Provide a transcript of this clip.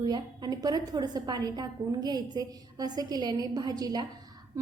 आणि परत थोडंसं पाणी टाकून घ्यायचे. असं केल्याने भाजीला.